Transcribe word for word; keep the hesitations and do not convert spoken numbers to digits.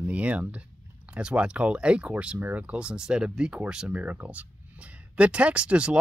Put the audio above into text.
In the end. That's why it's called A Course in Miracles instead of The Course in Miracles. The text is